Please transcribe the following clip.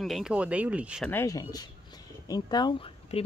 Ninguém que eu odeio lixa, né, gente? Então,